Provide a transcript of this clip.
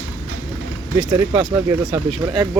20 তারিখ 5 মাস 2026, মানে এক।